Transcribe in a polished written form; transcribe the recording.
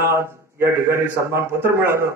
या ठिकाणी सन्मानपत्र मिळालं.